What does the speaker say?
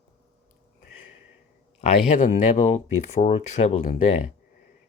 I had never before traveled인데.